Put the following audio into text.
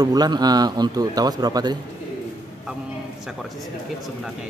Per bulan untuk tawas berapa tadi? Saya koreksi sedikit, sebenarnya.